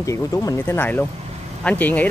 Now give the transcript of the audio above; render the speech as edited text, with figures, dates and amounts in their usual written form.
Chị cô chú mình như thế này luôn. Anh chị nghĩ.